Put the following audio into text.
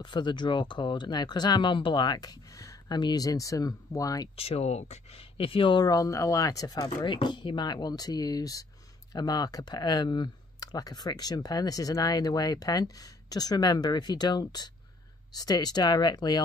For the drawcord. Now, because I'm on black, I'm using some white chalk. If you're on a lighter fabric, you might want to use a marker, like a friction pen. This is an iron away pen. Just remember, if you don't stitch directly